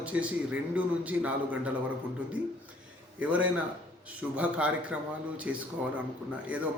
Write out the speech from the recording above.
వచ్చేసి 2 నుంచి 4 గంటల వరకు ఉంటుంది. ఎవరైనా శుభ కార్యక్రమాలు చేసుకోవాలనుకున్నా, ఏదో.